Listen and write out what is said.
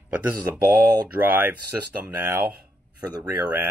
But this is a ball drive system now for the rear end.